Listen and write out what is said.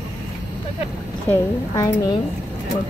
Okay, I'm in.